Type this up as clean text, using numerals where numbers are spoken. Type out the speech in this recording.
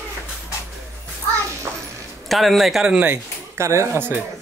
Current নাই, current নাই, current আছে।